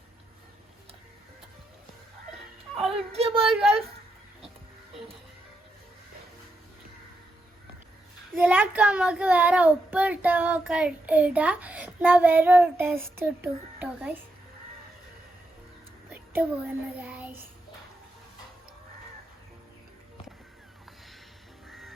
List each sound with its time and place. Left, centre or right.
2.8 s a child's voice: right
8.4 s a child's voice: centre
16.1 s child singing: centre
21.7 s music: centre